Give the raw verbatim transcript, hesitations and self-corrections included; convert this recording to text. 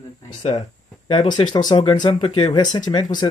Certo. E aí vocês estão se organizando porque recentemente você,